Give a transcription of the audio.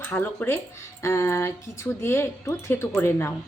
ভালো করে কিছু দিয়ে একটু থেতো করে নাও।